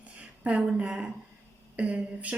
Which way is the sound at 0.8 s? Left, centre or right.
Centre.